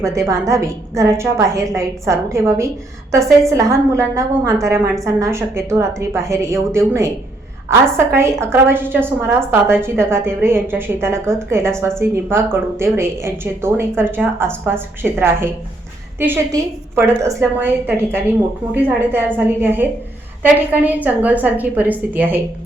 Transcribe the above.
मध्ये बांधावी. घराच्या बाहेर लाईट चालू ठेवावी. तसेच लहान मुलांना व म्हाताऱ्या माणसांना शक्यतो रात्री बाहेर येऊ देऊ नये. आज सकाळी 11 वाजेच्या सुमारास दादाजी दगा देवरे यांच्या शेतालगत कैलासवासी निंबा कडू देवरे यांचे 2 एकरच्या आसपास क्षेत्र आहे. ती शेती पडत असल्यामुळे त्या ठिकाणी मोठमोठी झाडे तयार झालेली आहेत. त्या ठिकाणी जंगलसारखी परिस्थिती आहे.